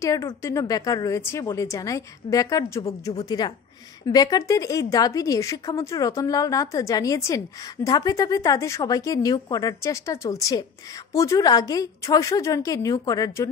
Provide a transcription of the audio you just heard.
TET উত্তীর্ণ বেকার রয়েছে বলে জানায় বেকার যুবক যুবতীরা। বেকারদের এই দাবি নিয়ে শিক্ষামন্ত্রী রতনলাল নাথ জানিয়েছেন, ধাপে ধাপে তাদের সবাইকে নিয়োগ করার চেষ্টা চলছে। পুজোর আগে 600 জনকে নিয়োগ করার জন্য।